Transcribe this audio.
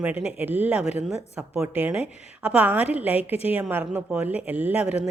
വേണ്ടി എല്ലാവരും ഒന്ന് സപ്പോർട്ട് ചെയ്യണേ. അപ്പോൾ ആരും ലൈക്ക് ചെയ്യാൻ മറന്നു പോലെ എല്ലാവരും ഒന്ന്.